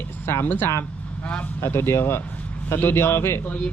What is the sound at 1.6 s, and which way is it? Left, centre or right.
Speech, left.